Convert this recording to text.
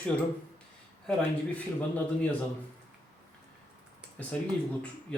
Diyorum. Herhangi bir firmanın adını yazalım. Mesela LiveGood.